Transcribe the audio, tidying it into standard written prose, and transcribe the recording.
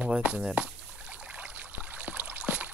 Va a detener.